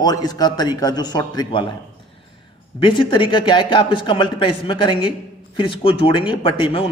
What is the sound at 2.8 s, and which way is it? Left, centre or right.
Speech, left.